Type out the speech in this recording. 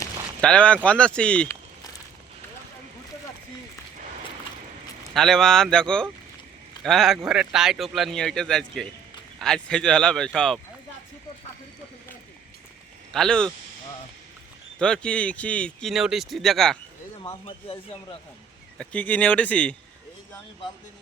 তালেবান কোন যাচ্ছি? তালেবান দেখো, একবারে টাইট ওপলা নিয়ে উঠেছে আজকে। আজ সেজে হেলাবে সব। কালু, তোর কি কি কি নিয়ে উঠিস তুই দেখা। এই যে মাছ মারতে আইছি আমরা এখন। কি কি নিয়ে উঠেছি? এই যে আমি বালতি।